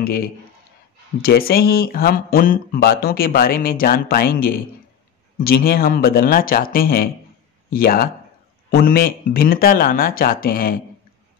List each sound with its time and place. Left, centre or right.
1.2 s speech: left